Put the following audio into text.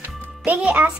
Biggie ask.